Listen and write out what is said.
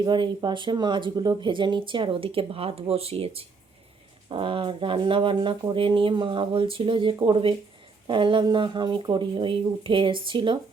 এবার এই পাশে মাছগুলো ভেজে নিচ্ছি, আর ওদিকে ভাত বসিয়েছি। আর রান্না বান্না করে নিয়ে মা বলছিল যে করবে, তাই বললাম না আমি করি। ওই উঠে এসছিলো।